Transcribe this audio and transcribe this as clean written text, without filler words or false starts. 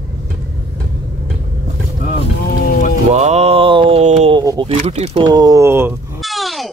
Wow, beautiful.